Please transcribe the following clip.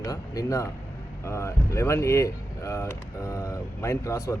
నిన్న 11A mine cross వద్ద.